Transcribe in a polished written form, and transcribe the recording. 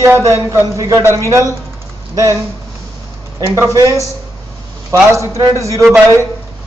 Then configure terminal, then interface fast ethernet 0 by।